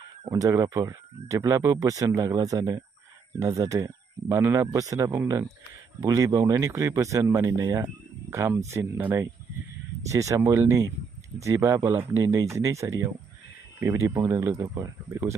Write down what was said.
अनजाग्राफोर, जेब्लाबो बोसोन लाग्रा जानो नाजादो, मानोना बोसोना बुंदों बुलि बावनायनिख्रुइ बोसोन मानिनाया गाहामसिन होननानै 1 सामुएलनि 15 बालाबनि 22 सारियाव बेबायदि बुंदों लोगोफोर। बेखौ जों।